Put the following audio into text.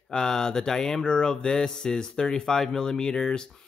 The diameter of this is 35 millimeters.